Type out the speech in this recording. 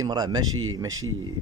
راه ماشي.